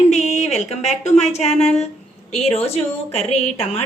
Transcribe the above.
అండి, welcome back to my channel. ఈరోజు curry టమాటా.